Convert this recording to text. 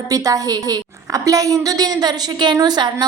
अर्पित आहे. आपल्या हिंदू दिनदर्शिकेनुसार.